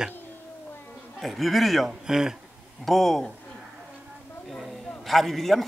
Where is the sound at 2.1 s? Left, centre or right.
Centre.